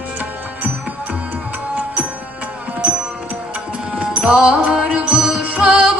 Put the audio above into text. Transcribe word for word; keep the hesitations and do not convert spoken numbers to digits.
গর্ব সব।